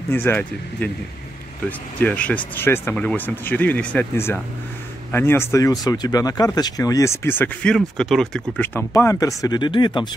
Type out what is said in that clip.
Нельзя эти деньги. То есть те 6 там, или 8 тысяч гривен, их снять нельзя. Они остаются у тебя на карточке, но есть список фирм, в которых ты купишь там памперсы, или там все.